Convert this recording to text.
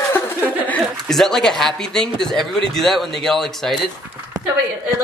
Is that like a happy thing? Does everybody do that when they get all excited? So wait, it